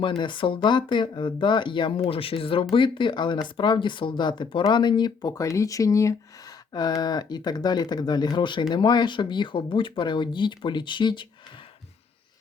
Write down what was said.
Мене солдати, да, я можу щось зробити, але насправді солдати поранені, покалічені і так далі, і так далі. Грошей немає, щоб їх обуть, переодіть, полічить.